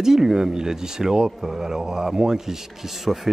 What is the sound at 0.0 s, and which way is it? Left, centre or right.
Speech, centre.